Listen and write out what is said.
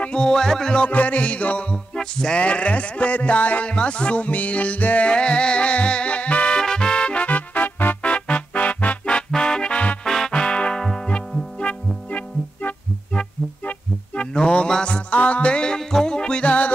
Pueblo querido, se respeta el más humilde. No más anden con cuidado.